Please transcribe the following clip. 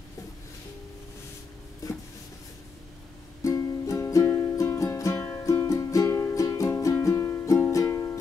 (no speech)